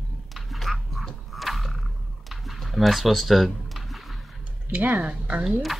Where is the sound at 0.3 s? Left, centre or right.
Centre.